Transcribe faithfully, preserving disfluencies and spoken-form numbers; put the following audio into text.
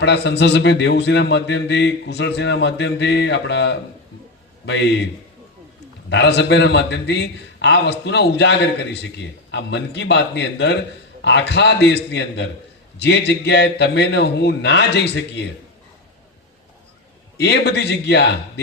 આપણા સંસદ સભ્ય દેવુસિંહના માધ્યમથી, કુશળસિંહના માધ્યમથી, આપણા ભાઈ ધારાસભ્યના માધ્યમથી આ વસ્તુના ઉજાગર કરી શકીએ. આ મન કી બાતની અંદર આખા દેશની અંદર જે જગ્યાએ તમે ને હું ના જઈ શકીએ એ બધી જગ્યા.